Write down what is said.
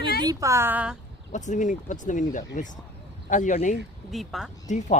Deepa. What's the meaning? What's the meaning that? What's your name? Deepa. Deepa.